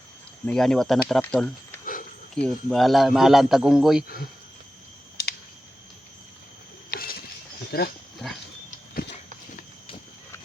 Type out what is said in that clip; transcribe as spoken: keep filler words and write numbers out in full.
May gani wata na trap tol. Ki bahala mahala ang tagunggoy. Tara. Tara.